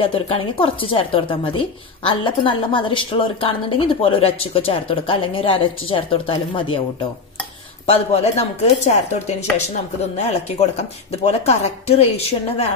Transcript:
ഇല്ലാത്തവർക്കാണെങ്കിൽ കുറച്ച് ചേർത്ത് കൊടുത്താൽ മതി. അല്ല ഇപ്പൊ നല്ല മധുരം ഇഷ്ടമുള്ളവർക്കാണെന്നുണ്ടെങ്കിൽ ഇതുപോലെ ഒരു അച്ചൊക്കെ ചേർത്ത് കൊടുക്കുക, അല്ലെങ്കിൽ ഒരു അരച്ച് ചേർത്ത് കൊടുത്താലും മതിയാവും കേട്ടോ. അപ്പൊ അതുപോലെ നമുക്ക് ചേർത്ത് കൊടുത്തതിന് ശേഷം നമുക്കിതൊന്ന് ഇളക്കി കൊടുക്കാം. ഇതുപോലെ കറക്റ്റ് റേഷ്യോ തന്നെ വേണം.